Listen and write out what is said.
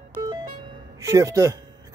Shifter.